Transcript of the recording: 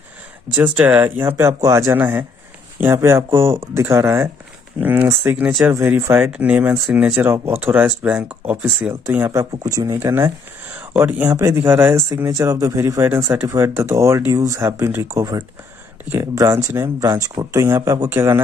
Just यहाँ पे आपको आ जाना है। यहाँ पे आपको दिखा रहा है signature verified name and signature of authorised bank official, तो यहाँ पे आपको कुछ भी नहीं करना है। और यहाँ पे दिखा रहा है signature of the verified and certified that all dues have been recovered, ठीक है, branch name, branch code. तो यहाँ पे आपको क्या करना है।